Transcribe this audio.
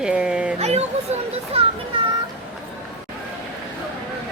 Ayoko sundo sa akin ah.